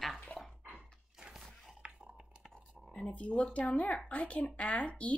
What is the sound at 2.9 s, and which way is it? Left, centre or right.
Speech, left.